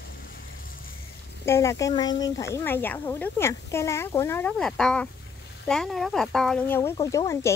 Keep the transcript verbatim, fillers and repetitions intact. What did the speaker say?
Đây là cây mai nguyên thủy, mai giảo Thủ Đức nha. Cái lá của nó rất là to, lá nó rất là to luôn nha quý cô chú anh chị.